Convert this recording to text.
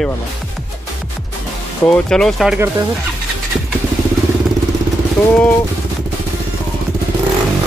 वाला। तो चलो स्टार्ट करते हैं फिर। तो।